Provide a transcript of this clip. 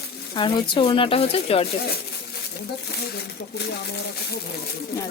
আর হচ্ছে ওড়নাটা হচ্ছে জর্জেটের।